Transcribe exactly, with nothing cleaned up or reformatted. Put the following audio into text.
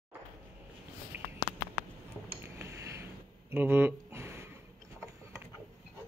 ブブ。